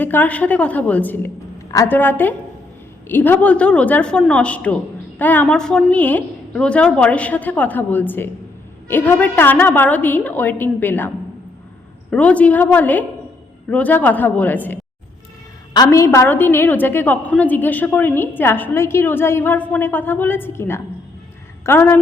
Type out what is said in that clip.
কার সাথে কথা বলছিলে এত রাতে? ইভা বলতো রোজার ফোন নষ্ট, তাই আমার ফোন নিয়ে রোজা ওর বরের সাথে কথা বলছে। এভাবে টানা 12 দিন ওয়েটিং পেলাম। রোজ ইভা বলে রোজা কথা বলেছে। আমি এই 12 দিনে রোজাকে কখনো জিজ্ঞাসা করিনি যে আসলে কি রোজা ইভার ফোনে কথা বলেছে কি না, কারণ আমি